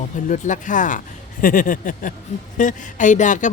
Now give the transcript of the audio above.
เพิ่นลดราคา ไอดาก็